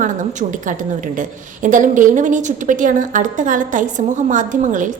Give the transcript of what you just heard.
ആണെന്നും ചൂണ്ടിക്കാട്ടുന്നവരുണ്ട്. എന്തായാലും രേണുവിനെ ചുറ്റിപ്പറ്റിയാണ് അടുത്ത കാലത്തായി സമൂഹ മാധ്യമങ്ങളിൽ